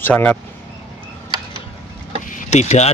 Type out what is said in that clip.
Sangat tidak.